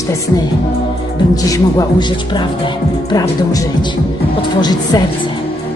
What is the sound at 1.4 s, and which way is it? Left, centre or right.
A woman's voice, centre.